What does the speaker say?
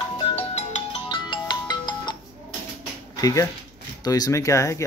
ठीक है, तो इसमें क्या है कि